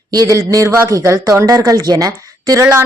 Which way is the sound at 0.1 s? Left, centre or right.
Right.